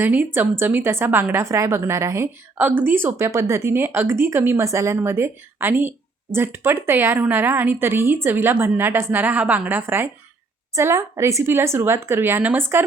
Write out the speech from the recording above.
झणझणीत चमचमीत असा बांगडा फ्राय बघणार आहे. अगदी सोप्या पद्धतीने, अगदी कमी मसाल्यांमध्ये आणि झटपट तयार होणारा आणि तरीही चवीला भन्नाट असणारा हा बांगडा फ्राय. चला रेसिपीला सुरुवात करूया. नमस्कार.